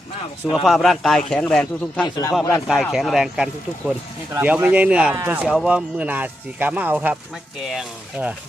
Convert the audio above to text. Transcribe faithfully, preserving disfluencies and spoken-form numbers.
สุขภาพร่างกายแข็งแรงทุกๆท่านสุขภาพร่างกายแข็งแรงกันทุกๆคน เดี๋ยวไม่ใช่เนื้อเพิ่นสิเอาว่ามื้อหน้าสิกลับมาเอาครับ มาแกง เออ